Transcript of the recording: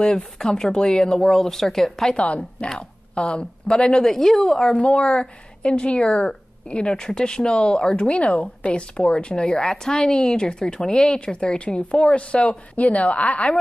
Live comfortably in the world of CircuitPython now. But I know that you are more into your, you know, traditional Arduino-based boards, you know, your ATtinys, your 328, your 32U4s. So, you know, I'm